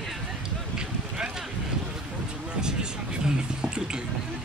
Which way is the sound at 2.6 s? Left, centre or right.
Centre.